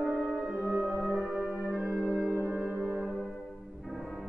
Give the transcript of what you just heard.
(no speech)